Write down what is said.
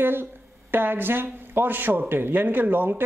Tell tags हैं और short tail, यानी कि लॉन्ग टेल।